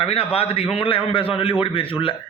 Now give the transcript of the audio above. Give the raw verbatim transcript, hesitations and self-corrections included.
ரவீனா பார்த்துட்டு இவங்க கூட எவன் பேசுவான்னு சொல்லி ஓடி போயிருச்சு உள்ள.